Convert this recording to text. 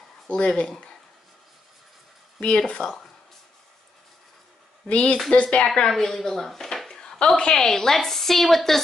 Living. Beautiful. This background we leave alone. Okay, let's see what this